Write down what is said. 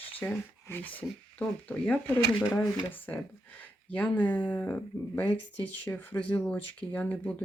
Ще 8. Тобто я перенабираю для себе. Я не бекстіч, фрузілочки, я не буду.